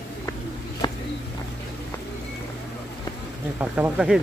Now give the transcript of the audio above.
네, 박자박자 해야.